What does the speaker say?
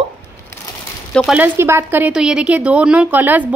तो कलर्स की बात करें तो ये देखिए दोनों कलर्स।